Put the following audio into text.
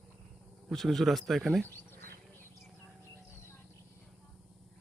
উঁচু নিচু রাস্তা এখানে।